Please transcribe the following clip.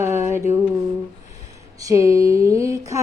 সেইখানে।